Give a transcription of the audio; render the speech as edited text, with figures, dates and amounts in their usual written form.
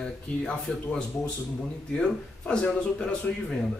que afetou as bolsas no mundo inteiro, fazendo as operações de venda.